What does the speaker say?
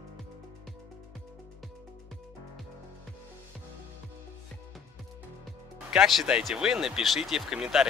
Как считаете вы, напишите в комментариях.